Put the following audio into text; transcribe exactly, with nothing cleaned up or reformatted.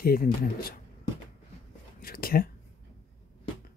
돼야 된다는 거죠. 이렇게.